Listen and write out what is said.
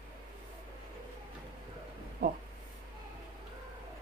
Ó.